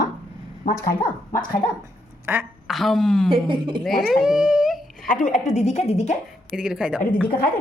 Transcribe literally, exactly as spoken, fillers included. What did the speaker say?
মাছ খাই দাও, মাছ খাই দাও। হাম। মাছ খাই দাও। একটু একটু দিদিকে, দিদিকে। এদিকে খাই দাও। একটু দিদিকে খাই দাও।